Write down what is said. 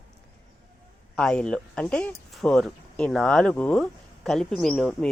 Oil అంటే 4, ఈ 4 కలిపి మీరు.